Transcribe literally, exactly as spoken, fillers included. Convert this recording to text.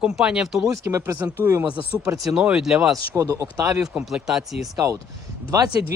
Компанія «Автолуцьк», ми презентуємо за суперціною для вас Шкоду Октавію в комплектації Скаут. двадцять дві.